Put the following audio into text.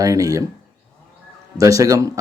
Narayaneeyam Dashakam.